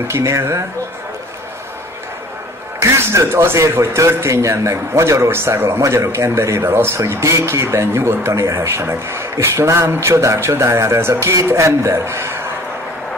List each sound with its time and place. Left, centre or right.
0.1 s a man's voice: right
2.8 s a man's voice: right